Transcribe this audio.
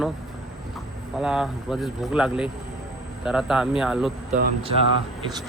मला मध्येच भूक लागली, तर आता आम्ही आलो तर आमच्या.